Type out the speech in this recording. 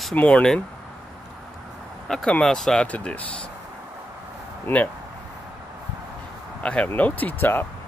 This morning, I come outside to this. Now, I have no T-top.